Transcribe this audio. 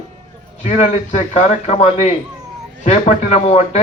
చీరలిచ్చే కార్యక్రమాన్ని చేపట్టినము అంటే.